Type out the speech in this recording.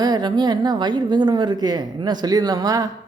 ரம்யா என்ன வயிறு வீங்கின மாதிரி இருக்கே, என்ன சொல்லிடலாமா?